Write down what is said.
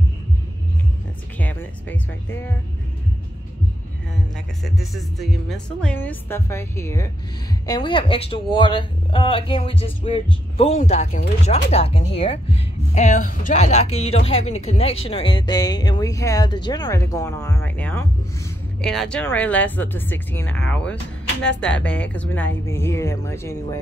That's a cabinet space right there. And like I said, this is the miscellaneous stuff right here. And we have extra water. Again, we're boondocking. We're dry docking here. And dry docking, you don't have any connection or anything. And we have the generator going on right now. And our generator lasts up to 16 hours. And that's not bad because we're not even here that much anyway.